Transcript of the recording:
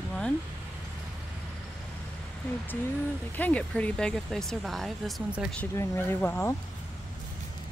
One. They can get pretty big if they survive. This one's actually doing really well.